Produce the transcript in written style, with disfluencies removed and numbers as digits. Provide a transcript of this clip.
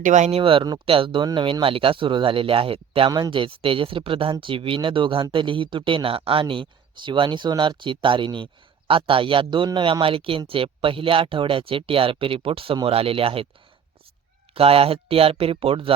वाहिनीवर नुकत्याच दोन नवीन मालिका सुरू झालेल्या आहेत. त्या म्हणजेच तेजश्री प्रधानची वीण दोघांतलीही तुटेना आणि शिवानी सोनारची तारिणी. आता या दोन नव्या मालिकेंचे पहिल्या आठवड्याचे TRP report समोर आलेले आहेत. काय आहेत TRP report?